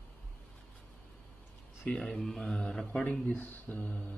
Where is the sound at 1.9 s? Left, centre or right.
Centre.